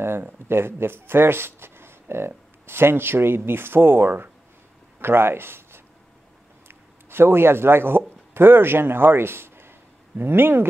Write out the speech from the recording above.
The first century before Christ. So he has like Persian Horace.